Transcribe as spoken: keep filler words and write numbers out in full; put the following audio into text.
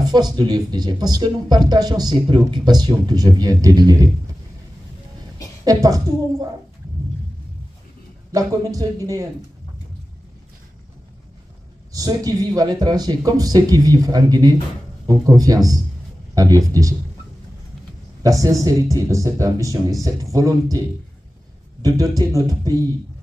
Force de l'U F D G, parce que nous partageons ces préoccupations que je viens d'énumérer. Et partout où on va, la communauté guinéenne, ceux qui vivent à l'étranger comme ceux qui vivent en Guinée ont confiance à l'U F D G. La sincérité de cette ambition et cette volonté de doter notre pays.